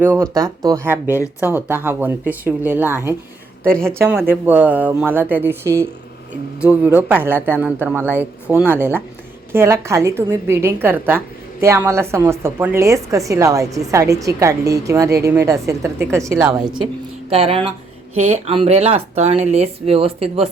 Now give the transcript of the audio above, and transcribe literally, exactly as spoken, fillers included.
Video होता तो ह्या बेल्टचा होता. हा वन पीस शिवलेला आहे. तर ह्याच्यामध्ये ब मला त्या दिवशी जो व्हिडिओ पाहिला त्यानंतर मला एक फोन आलेला की ह्याला खाली तुम्ही बीडिंग करता ते आम्हाला समजतं, पण लेस कशी लावायची, साडीची काढली किंवा रेडीमेड असेल तर ते कशी लावायची, कारण हे आंब्रेला असतं आणि लेस व्यवस्थित बस.